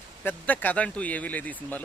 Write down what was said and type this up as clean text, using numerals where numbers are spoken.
పెద్ద కథ అంటూ ఏమీ లేదు ఈ సినిమాలో.